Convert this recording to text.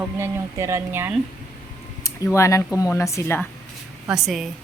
Niyan yung tira niyan. Iwanan ko muna sila kasi.